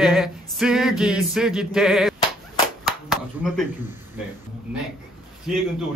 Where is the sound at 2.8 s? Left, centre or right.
Centre.